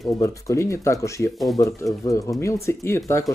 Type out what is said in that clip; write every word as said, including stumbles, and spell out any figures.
Оберт в коліні, також є оберт в гомілці і також.